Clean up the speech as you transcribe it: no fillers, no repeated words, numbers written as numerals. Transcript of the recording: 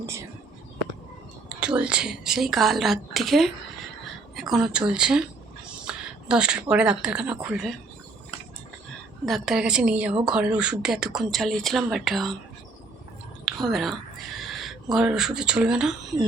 চলছে সেই কাল রাত থেকে এখনও চলছে। 10টার পরে ডাক্তারখানা খুলবে, ডাক্তারের কাছে নিয়ে যাবো। ঘরের ওষুধ দিয়ে এতক্ষণ চালিয়েছিলাম, বাট হবে না, ঘরের ওষুধে চলবে না।